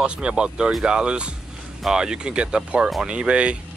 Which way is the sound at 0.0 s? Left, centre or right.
Centre.